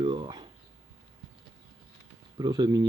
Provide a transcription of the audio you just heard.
Proszę mi nie.